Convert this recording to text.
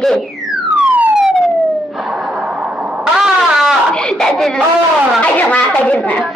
Did. Oh, that didn't. Oh, I didn't laugh. I didn't laugh.